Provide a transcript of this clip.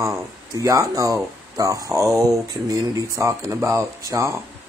Do y'all know the whole community talking about y'all?